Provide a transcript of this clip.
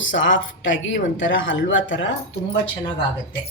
ಸಾಫ್ಟಾಗಿ ಒಂಥರ ಹಲ್ವಾ ಥರ ತುಂಬ ಚೆನ್ನಾಗಾಗುತ್ತೆ.